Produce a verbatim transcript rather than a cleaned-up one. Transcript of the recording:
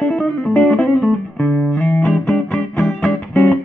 (no speech)